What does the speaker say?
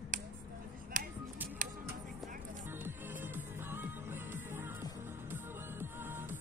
Also ich weiß nicht, ich habe nicht verstanden, was er gesagt hat.